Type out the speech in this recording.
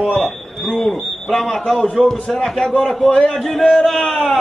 Bola, Bruno, pra matar o jogo, será que agora Correia Guineira?